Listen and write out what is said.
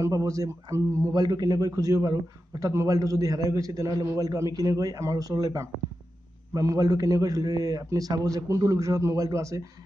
পাব যে আমি মোবাইলটো কেনেকৈ খুজিব পাৰোঁ, অৰ্থাৎ মোবাইলটো যদি হেৰাই গৈছে তেনেহ'লে মোবাইলটো আমি কেনেকৈ আমাৰ ওচৰলৈ পাম বা মোবাইলটো কেনেকৈ আপুনি চাব যে কোনটো লোকেশ্যনত মোবাইলটো আছে।